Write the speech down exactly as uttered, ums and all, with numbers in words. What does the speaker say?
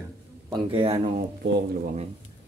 Penggawean opo lho wonge.